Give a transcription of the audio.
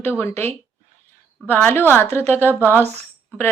ఉంటే బాలు ఆతృతగా బాస్.